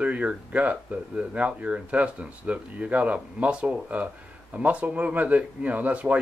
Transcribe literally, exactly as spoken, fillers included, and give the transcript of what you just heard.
Through your gut, the, the, and out your intestines. The, you got a muscle, uh, a muscle movement that, you know, that's why.